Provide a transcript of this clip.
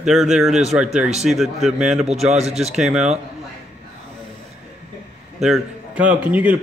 There it is right there. You see the mandible jaws that just came out? There, Kyle, can you get a